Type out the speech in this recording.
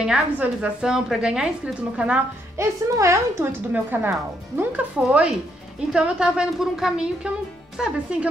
Ganhar visualização, pra ganhar inscrito no canal. Esse não é o intuito do meu canal. Nunca foi. Então eu tava indo por um caminho que eu não, sabe assim, que eu